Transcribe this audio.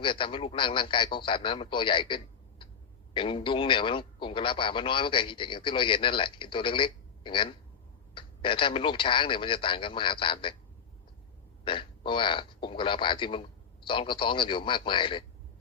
ก็ทำให้รูปร่างร่างกายของสัตว์นั้นมันตัวใหญ่ขึ้น อย่างยุงเนี่ยมันกลุ่มกะลาป่ามันน้อยมันก็อย่างที่เราเห็นนั่นแหละเห็นตัวเล็กๆอย่างนั้น แต่ถ้าเป็นรูปช้างเนี่ยมันจะต่างกันมหาศาลเลย นะเพราะว่ากลุ่มกะลาป่าที่มันซ้อนก็ซ้อนกันอยู่มากมายเลย